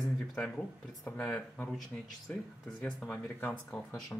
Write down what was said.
VIPTime.ru представляет наручные часы от известного американского fashion.